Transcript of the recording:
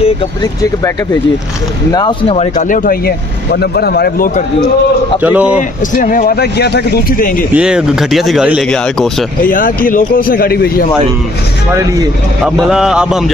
ये कंपनी की एक बैकअप भेजी ना, उसने हमारी कॉलें उठाई हैं और नंबर हमारे ब्लॉक कर दिए। अब चलो। देखिए, इसने हमें वादा किया था कि दूसरी देंगे। ये घटिया सी गाड़ी लेके आए कोस्टर। यहाँ की लोकल से गाड़ी भेजी हमारे लिए। अब भला अब हम।